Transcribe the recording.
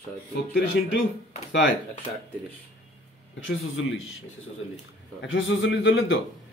36 into 4 138। 144। 144। 144 ধরলেন তো?